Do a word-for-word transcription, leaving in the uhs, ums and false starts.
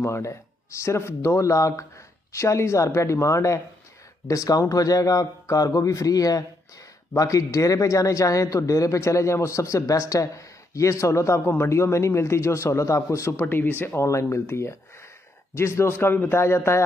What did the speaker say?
Demand है, सिर्फ दो लाख चालीस हज़ार रुपया डिमांड है। डिस्काउंट हो जाएगा, कार्गो भी फ्री है। बाकी डेरे पे जाने चाहें तो डेरे पे चले जाएं, वो सबसे बेस्ट है। ये सहूलत आपको मंडियों में नहीं मिलती जो सहूलत आपको सुपर टीवी से ऑनलाइन मिलती है। जिस दोस्त का भी बताया जाता है।